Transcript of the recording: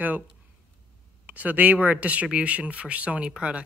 So they were a distribution for Sony products.